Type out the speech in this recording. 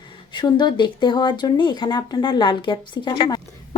সুন্দর দেখতে হওয়ার জন্যে এখানে আপনারা লাল ক্যাপসিকাম।